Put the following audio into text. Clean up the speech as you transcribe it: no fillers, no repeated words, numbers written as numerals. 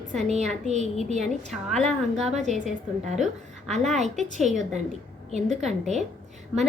అని అది ఇది అని చాలా హంగామా చేసేస్తుంటారు. అలా అయితే చేయొద్దండి. ఎందుకంటే మన